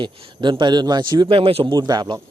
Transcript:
เดินไปเดินมาชีวิตแม่งไม่สมบูรณ์แบบหรอก